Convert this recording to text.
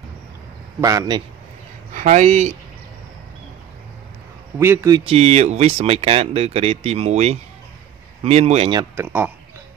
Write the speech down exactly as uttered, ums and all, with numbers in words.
បាទនេះហើយវាគឺជាវិសមីការដឺការ៉េទីមួយមានមួយអញ្ញត្តិទាំងអស់។